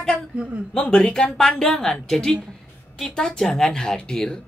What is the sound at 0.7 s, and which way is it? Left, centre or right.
A woman's voice, centre.